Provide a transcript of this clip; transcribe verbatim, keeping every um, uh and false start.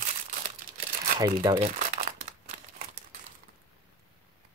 Highly doubt it.